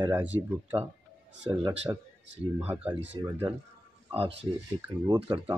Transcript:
राजीव गुप्ता, संरक्षक श्री महाकाली सेवा दल, आपसे एक अनुरोध करता।